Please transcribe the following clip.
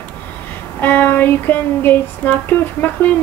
You can get snapped to automatically.